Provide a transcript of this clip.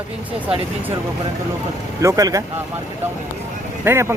300, 350 रुपयेपर्यंत local. Local का? हा, मार्केट डाऊन आहे. नाही नाही, पण.